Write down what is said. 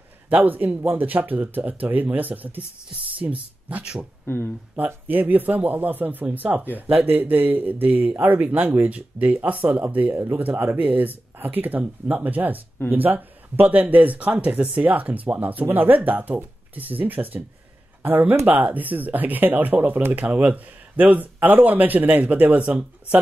That was in one of the chapters of Tawheed Muyassar. So this just seems natural. Like, yeah, we affirm what Allah affirmed for Himself. Yeah. Like the Arabic language, the asl of the Lughat al-Arabiya is hakikatan, not majaz. You understand? But then there's context, there's siyaq and whatnot. So when I read that, I thought, this is interesting. And I remember, this is, again, I don't want to open another kind of words. There was, and I don't want to mention the names, but there was some